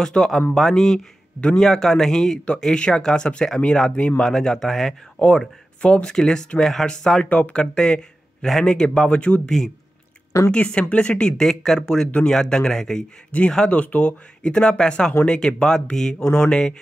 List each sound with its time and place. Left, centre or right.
0.0 s speech: centre
1.6 s speech: centre
5.8 s speech: centre
7.2 s speech: left
7.5 s speech: centre
10.5 s speech: centre